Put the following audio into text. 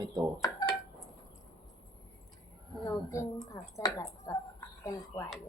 ไม่โต หนูกินผักสลัดกับแตงกวาอยู่